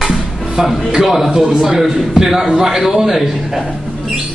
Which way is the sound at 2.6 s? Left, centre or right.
Right.